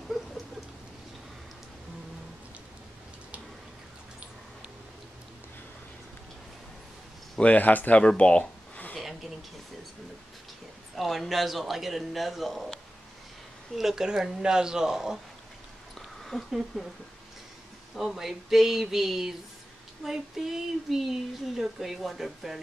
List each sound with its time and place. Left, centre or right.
7.3 s speech: left
8.0 s a sound: centre
11.0 s speech: centre
16.2 s a woman's voice: centre
17.9 s speech: centre